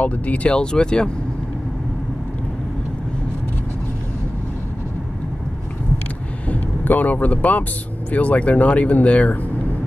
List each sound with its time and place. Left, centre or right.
0.0 s speech: left
6.8 s speech: left